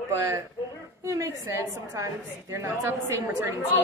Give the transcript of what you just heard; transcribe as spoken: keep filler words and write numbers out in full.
But it makes sense. Sometimes they're not, it's not the same returning team.